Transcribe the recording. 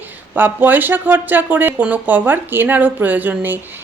বা পয়সা খরচা করে কোনো কভার কেনারও প্রয়োজন নেই।